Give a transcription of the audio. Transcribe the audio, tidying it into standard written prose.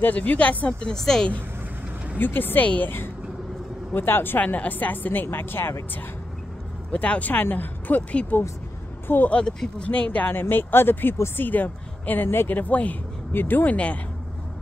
Because if you got something to say, you can say it without trying to assassinate my character, without trying to pull other people's name down and make other people see them in a negative way. You're doing that.